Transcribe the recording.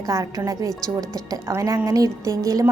കാർട്ടൂണൊക്കെ വെച്ച് കൊടുത്തിട്ട് അവൻ അങ്ങനെ ഇരുത്തിയെങ്കിലും.